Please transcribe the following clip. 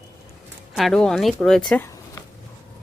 আরও অনেক রয়েছে।